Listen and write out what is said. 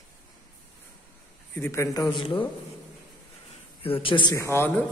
ఇది పెంట్ హౌస్లో ఇది వచ్చేసి హాల్.